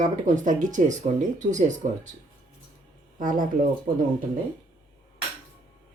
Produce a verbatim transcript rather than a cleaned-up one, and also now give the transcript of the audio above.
కాబట్టి కొంచెం తగ్గించి వేసుకోండి, చూసేసుకోవచ్చు. పాలాకులో ఉప్పు ఉంటుంది.